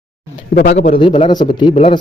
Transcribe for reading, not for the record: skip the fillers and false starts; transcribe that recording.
இப்போ பார்க்க போகிறது பெலாரஸை பற்றி. பெலாரஸ்.